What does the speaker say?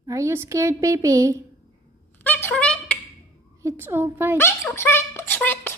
Are you scared, baby? It's all right.